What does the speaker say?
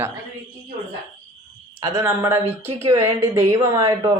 അത് നമ്മുടെ വിക്കിക്ക് വേണ്ടി ദൈവമായിട്ട്.